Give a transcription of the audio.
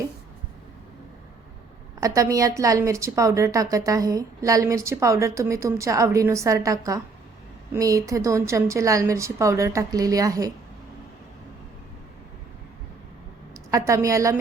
आता मी यात लाल मिरची पावडर टाकत आहे. लाल मिरची पावडर तुम्ही तुमच्या आवडीनुसार टाका. मी इथे 2 चमचे लाल मिरची पावडर टाकलेली आहे. आता मी याला